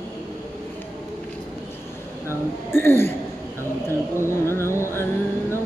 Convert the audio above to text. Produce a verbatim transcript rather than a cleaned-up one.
أو أو تقول لو أن.